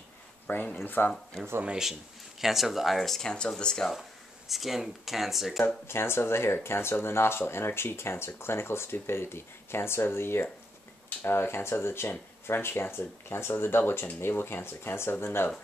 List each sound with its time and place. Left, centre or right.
0.7 s speech: left
1.1 s speech: centre
3.2 s speech: centre
4.5 s speech: centre
5.9 s speech: left